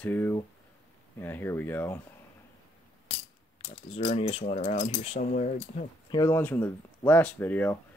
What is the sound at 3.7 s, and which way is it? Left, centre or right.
Speech, left.